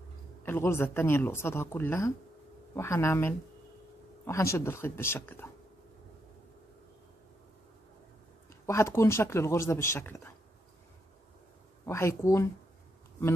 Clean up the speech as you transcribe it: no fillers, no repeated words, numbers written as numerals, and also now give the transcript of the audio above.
الغرزة التانية اللي قصادها كلها، وهنشد الخيط بالشكل ده، وهتكون شكل الغرزة بالشكل ده، وهيكون من.